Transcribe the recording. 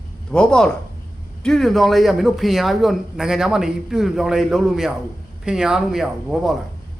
သဘောပေါက်လား။ပြုပြင်ပြောင်းလဲရမင်းတို့ဖင်ရပြီးတော့နိုင်ငံခြားမှာနေပြုပြင်ပြောင်းလဲလုပ်လို့မရဘူး။ဖင်ရလို့မရဘူးသဘောပေါက်လား။